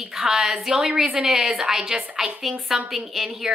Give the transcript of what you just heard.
Because the only reason is I think something in here